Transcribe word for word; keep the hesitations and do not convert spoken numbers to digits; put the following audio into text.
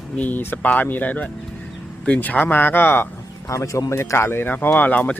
มีสปา มีอะไรด้วย ตื่นเช้ามาก็พามาชมบรรยากาศเลยนะ เพราะว่าเรามา